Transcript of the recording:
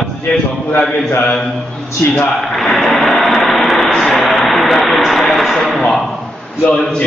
直接从固态变成气态，固态变气态要升华，热很简。